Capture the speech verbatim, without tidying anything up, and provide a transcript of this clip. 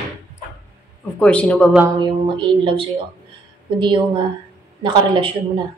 Of course, sino ba bang yung ma-in love sa'yo? Kundi yung uh, nakarelasyon mo na.